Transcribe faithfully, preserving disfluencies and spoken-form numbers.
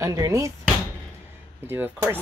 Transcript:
Underneath, you do, of course,